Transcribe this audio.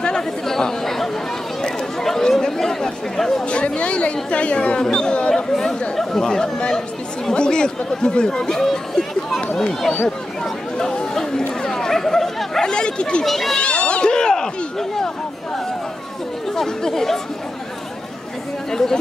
Le mien, il a une taille normale. Courir, courir. Oui, arrête. Allez, allez, Kiki.